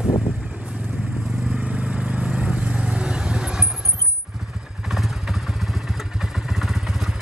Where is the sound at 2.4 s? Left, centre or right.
Right.